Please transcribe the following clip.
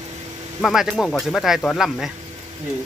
มาจักโมงก่อนสิมาถ่ายตอนลำแหม นี่